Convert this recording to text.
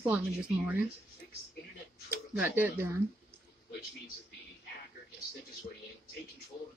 Appointment this morning. Got that done. Which means that the hacker can sniff his way in, take control of